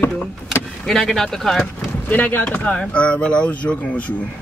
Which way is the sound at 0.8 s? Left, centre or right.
Centre.